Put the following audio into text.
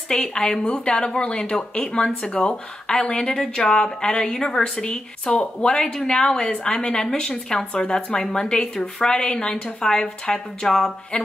State. I moved out of Orlando 8 months ago. I landed a job at a university. So what I do now is I'm an admissions counselor. That's my Monday through Friday, 9 to 5 type of job. And